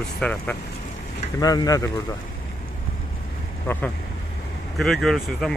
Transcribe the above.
Birisi tərəfə. Deməli nədir burada? Baxın. Qırı görürsünüz də.